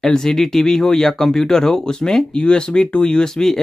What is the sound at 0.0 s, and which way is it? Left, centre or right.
Speech, centre.